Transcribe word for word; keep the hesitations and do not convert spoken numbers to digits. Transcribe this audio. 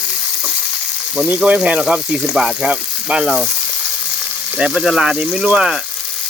วันนี้ก็ไม่แพงหรอกครับ สี่สิบ บาทครับ บ้านเรา แต่ไปตลาดนี่ไม่รู้ว่า